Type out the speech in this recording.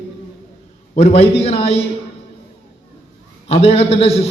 ഒരു വൈദികനായി അദ്ദേഹത്തിന്റെ.